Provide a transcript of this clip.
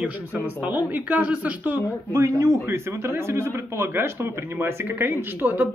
Над столом, и кажется, что вы нюхаете. В интернете люди предполагают, что вы принимаете кокаин. Что это?